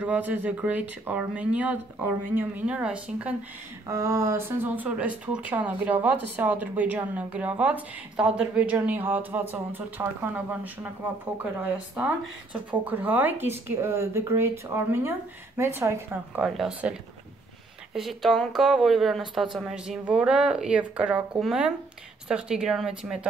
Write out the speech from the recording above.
Գրված է The Great Armenia, Armenia Minor, այսինքն սենց ոնց որ էս Թուրքիան է գրաված, էս Ադրբեջանն է գրաված, այդ Ադրբեջանի հատվածը ոնց որ թարգմանաբար նշանակում է փոքր Հայաստան, ոնց որ փոքր Հայք, իսկ The Great Armenia-ն մեծ Հայքն է, կարելի ասել։ Էսի տանկը, որի վրա նստած է մեր զինվորը եւ կրակում է, այստեղ Տիգրան Մեծի։